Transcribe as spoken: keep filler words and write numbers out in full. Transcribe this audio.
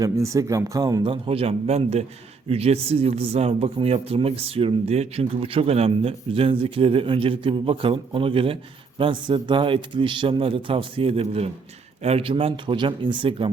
Instagram kanalından hocam ben de ücretsiz yıldızname bakımı yaptırmak istiyorum diye. Çünkü bu çok önemli. Üzerinizdekilere öncelikle bir bakalım. Ona göre ben size daha etkili işlemler de tavsiye edebilirim. Ercüment Hocam Instagram.